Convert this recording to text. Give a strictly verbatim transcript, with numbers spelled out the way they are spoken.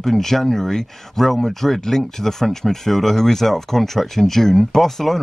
In January, Real Madrid linked to the French midfielder who is out of contract in June. Barcelona.